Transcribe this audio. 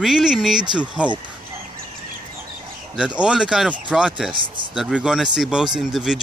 Really need to hope that all the kind of protests that we're going to see, both individual